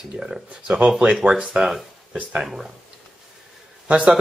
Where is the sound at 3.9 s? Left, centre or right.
Right.